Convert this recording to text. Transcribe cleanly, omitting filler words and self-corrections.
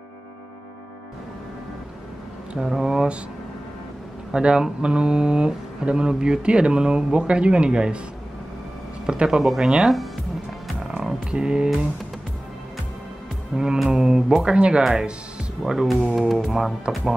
Terus ada menu beauty, ada menu bokeh juga nih guys. Seperti apa bokehnya? Oke. Ini menu bokehnya guys. Waduh, mantap banget.